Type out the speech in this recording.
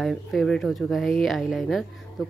Favourite हो चुका है ये आईलाइनर। तो।